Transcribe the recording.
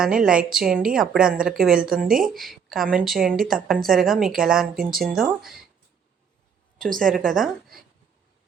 Like చేయండి, అప్పుడే అందరికీ వెళ్తుంది. కామెంట్ చేయండి తప్పనిసరిగా మీకు ఎలా అనిపించిందో. చూశారు కదా.